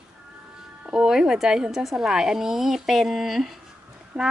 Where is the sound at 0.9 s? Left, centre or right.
Centre.